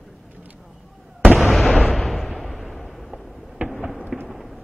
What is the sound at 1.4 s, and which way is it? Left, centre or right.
Fireworks, centre.